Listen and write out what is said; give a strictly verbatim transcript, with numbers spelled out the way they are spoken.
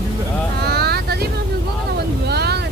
Ah, tadi profil gue ketahuan banget.